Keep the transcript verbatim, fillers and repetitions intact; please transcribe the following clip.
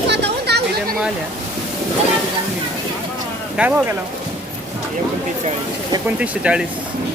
Medium माल आहे. काय भाव गेला? एकोणतीस चाळीस. एकोणतीसशे चाळीस.